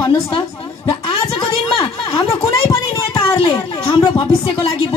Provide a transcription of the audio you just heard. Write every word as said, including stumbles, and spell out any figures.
भन्नुहोस् त? र आजको दिनमा हाम्रो कुनै पनि नेताहरूले हाम्रो भविष्यको लागि।